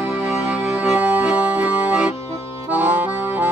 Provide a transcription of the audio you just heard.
(no speech)